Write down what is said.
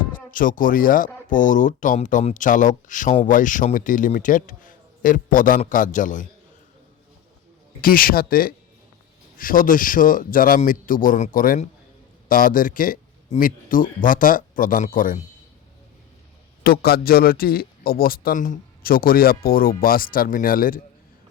চকরিয়া পৌর টমটম চালক সমবায় সমিতি লিমিটেড এর প্রধান কার্যালয়। একই সাথে সদস্য যারা মৃত্যুবরণ করেন তাদেরকে মৃত্যু ভাতা প্রদান করেন। তো কার্যালয়টি অবস্থান চকরিয়া পৌর বাস টার্মিনালের।